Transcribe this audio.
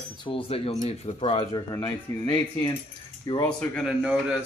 The tools that you'll need for the project are 19 and 18. You're also going to notice